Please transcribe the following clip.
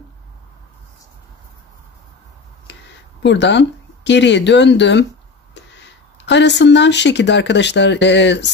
Buradan geriye döndüm. Arasından şu şekilde arkadaşlar.